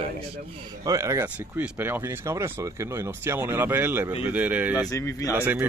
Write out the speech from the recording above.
Vabbè ragazzi, qui speriamo finiscano presto perché noi non stiamo nella pelle per vedere la semifinale.